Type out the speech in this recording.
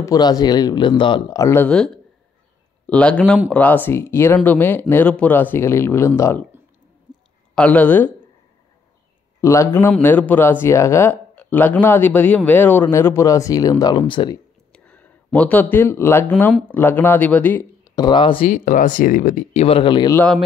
நெருப்பு ராசிகளில் விழுந்தால் அல்லது லக்னம் ராசி இரண்டுமே நெருப்பு ராசிகளில் விழுந்தால் அல்லது லக்னம் நெருப்பு ராசியாக லக்னாதிபதியும் வேறொரு நெருப்பு ராசியில் இருந்தாலும் சரி, மொத்தத்தில் லக்னம், லக்னாதிபதி, ராசி, ராசி அதிபதி இவர்கள் எல்லாமே.